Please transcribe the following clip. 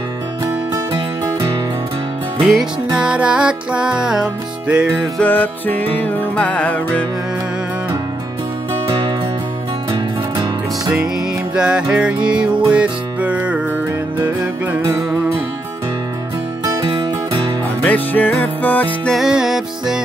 Each night I climb the stairs up to my room. It seems I hear you whisper in the gloom. I miss your footsteps.